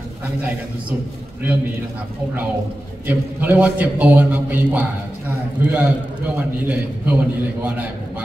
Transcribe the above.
ตั้งใจกันสุดๆ เรื่องนี้นะครับ พวกเราเก็บเขาเรียกว่าเก็บโตกันมาปีกว่า ใช่ เพื่อวันนี้เลย เพื่อวันนี้เลยก็ว่าได้ผมว่า